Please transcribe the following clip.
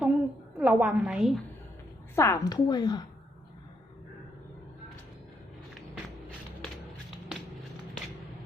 ต้องระวังไหม สามถ้วยค่ะ